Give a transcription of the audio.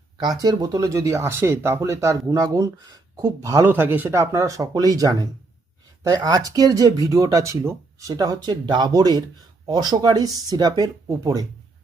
কাচের বোতলে যদি আসে তাহলে তার গুণাগুণ খুব ভালো থাকে, সেটা আপনারা সকলেই জানেন। তাই আজকের যে ভিডিওটা ছিল সেটা হচ্ছে ডাবরের অশোকারিষ্ট সিরাপের উপরে।